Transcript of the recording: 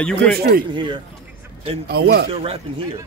You went Street. Here, and you still rapping here.